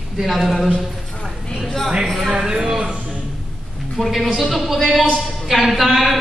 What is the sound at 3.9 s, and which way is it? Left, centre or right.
A man's voice, centre.